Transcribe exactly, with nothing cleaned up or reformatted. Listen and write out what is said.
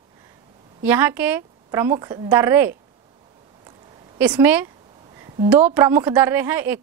यहाँ के प्रमुख दर्रे, इसमें दो प्रमुख दर्रे हैं, एक।